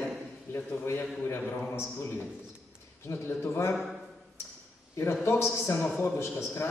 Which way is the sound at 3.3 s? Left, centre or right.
Left.